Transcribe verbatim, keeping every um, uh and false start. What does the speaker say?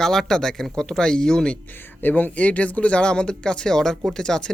কালারটা দেখেন কতটা ইউনিক। এবং এই ড্রেসগুলো যারা আমাদের কাছে অর্ডার করতে চাচ্ছেন।